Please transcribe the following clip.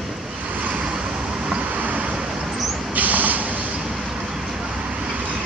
(no speech)